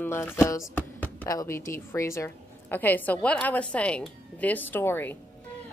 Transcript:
Loves those. That would be deep freezer. Okay, so what I was saying, this story.